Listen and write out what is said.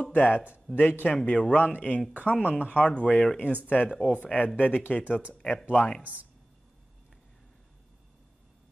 That they can be run in common hardware instead of a dedicated appliance.